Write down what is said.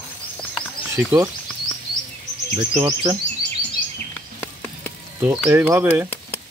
শিকড় দেখতে পাচ্ছেন। তো এইভাবে।